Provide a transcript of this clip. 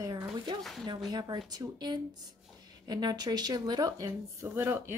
There we go. Now we have our two ends. And now trace your little ends. The little